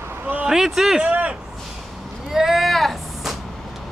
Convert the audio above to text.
Fritsis! Yes!